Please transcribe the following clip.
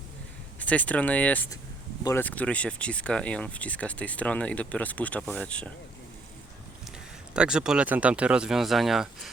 Z tej strony jest bolec, który się wciska i on wciska z tej strony i dopiero spuszcza powietrze. Także polecam tamte rozwiązania.